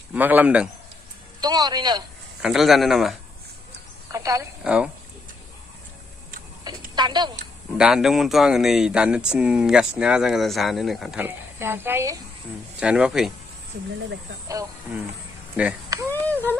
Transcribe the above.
मा खालामदों? दङ ओरैनो। खान्थाल जानो नामा? खान्थाल? औ। दानदों? दानदोंमोनथ' आङो, नै दाननो थिनगासिनो आजां गाजां जानोनो खान्थाल। जाजायो। जानोबा फै। औ। दे।